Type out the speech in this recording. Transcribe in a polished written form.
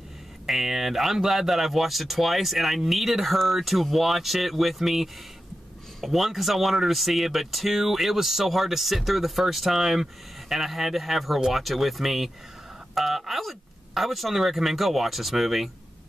And I'm glad that I've watched it twice, and I needed her to watch it with me. One, because I wanted her to see it, but two, it was so hard to sit through the first time, and I had to have her watch it with me. I would strongly recommend go watch this movie.